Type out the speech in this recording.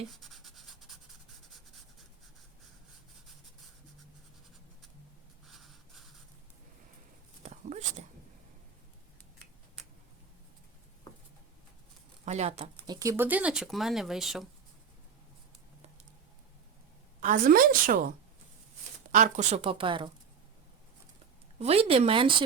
Так, бачите? Малята, який будиночок в мене вийшов. А з меншого аркушу паперу вийде менший.